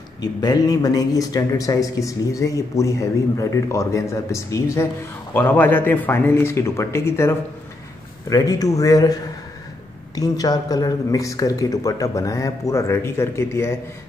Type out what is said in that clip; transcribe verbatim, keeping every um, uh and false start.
ये बेल नहीं बनेगी, स्टैंडर्ड साइज़ की स्लीव्स है, ये पूरी heavy embroidered organza पे स्लीव्स है। और अब आ जाते हैं फाइनली इसके दुपट्टे की तरफ। Ready to where तीन चार कलर मिक्स करके दुपट्टा बनाया है, पूरा रेडी करके दिया है।